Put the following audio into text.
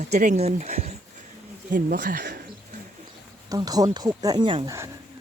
จะได้เงิน เห็นบ่ค่ะ ต้องทนทุกข์กับอิหยัง